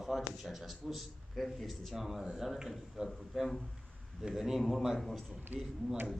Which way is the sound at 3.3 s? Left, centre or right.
Centre.